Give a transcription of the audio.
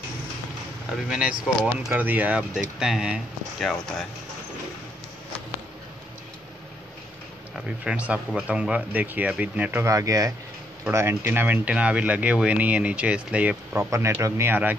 अभी मैंने इसको ऑन कर दिया है, अब देखते हैं क्या होता है। अभी फ्रेंड्स आपको बताऊंगा। देखिए अभी नेटवर्क आ गया है, थोड़ा एंटीना वेंटीना अभी लगे हुए नहीं है नीचे, इसलिए ये प्रॉपर नेटवर्क नहीं आ रहा है।